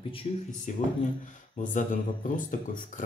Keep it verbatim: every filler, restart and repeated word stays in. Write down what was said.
Пичуев, и сегодня был задан вопрос такой вкратце.